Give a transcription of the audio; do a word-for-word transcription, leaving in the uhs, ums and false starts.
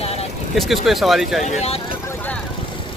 किस किस को ये सवारी चाहिए?